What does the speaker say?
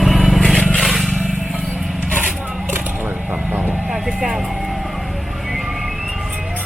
เท่าไหร่39 39